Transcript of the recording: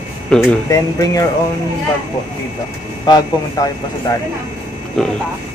Then bring your own bag po dito pag pumunta kayo po sa Dali.